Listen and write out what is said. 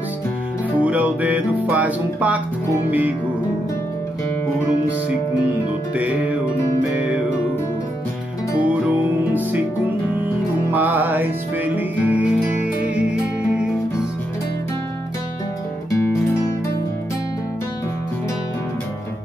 Fura o dedo, faz um pacto comigo, por um segundo teu no meu, por um segundo mais feliz.